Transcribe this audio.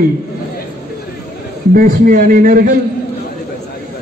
பீஸ்மி அணியினர்கள்.